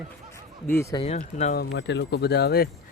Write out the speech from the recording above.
Beach અહીંયા નાહવા માટે લોકો બધા આવે.